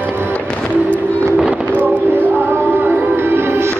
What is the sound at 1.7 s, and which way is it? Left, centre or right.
Fireworks, left.